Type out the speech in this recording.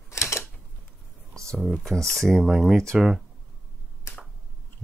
So you can see my meter.